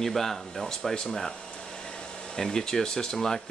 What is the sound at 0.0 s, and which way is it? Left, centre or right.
Speech, centre.